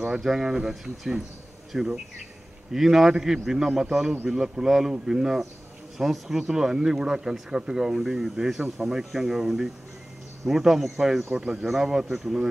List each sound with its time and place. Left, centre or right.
0.0 s speech: centre